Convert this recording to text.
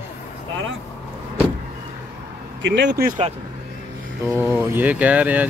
17 कितने के पीस का? तो ये कह रहे हैं।